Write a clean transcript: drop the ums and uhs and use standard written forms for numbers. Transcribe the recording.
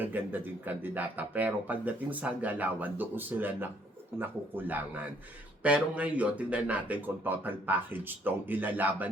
Magaganda din kandidata. Pero pagdating sa galawan, doon sila nakukulangan. Pero ngayon, tingnan natin kung total package tong ilalaban.